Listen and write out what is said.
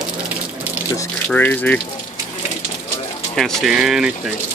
Just crazy. Can't see anything.